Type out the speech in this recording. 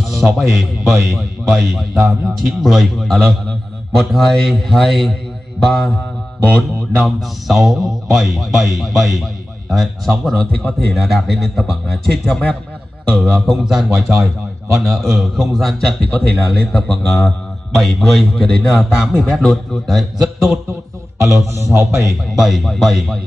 6 7 7 7 8 9 10. Alo. 1 2 2 3 4 5 6 7 7 7. Đấy, sóng của nó thì có thể là đạt lên đến tầm khoảng trên 100 mét ở không gian ngoài trời. Còn ở không gian chật thì có thể là lên tầm khoảng 70 cho đến 80 mét luôn. Đấy, rất tốt. Alo 6 7 7 7.